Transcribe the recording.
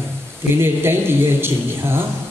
ဒီနေ့တိုင်းပြည်ရဲ့အခြေအနေဟာ